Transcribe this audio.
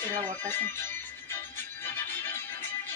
El aguacate.